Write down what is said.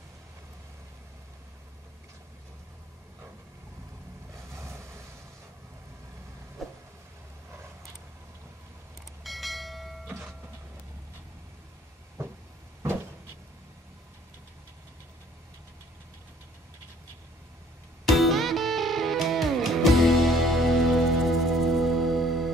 (no speech)